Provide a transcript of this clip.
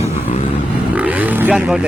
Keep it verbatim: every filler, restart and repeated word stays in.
John Cortez.